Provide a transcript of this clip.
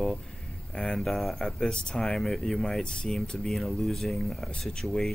And at this time, you might seem to be in a losing situation.